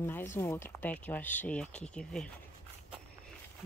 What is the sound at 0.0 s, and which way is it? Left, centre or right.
Speech, centre.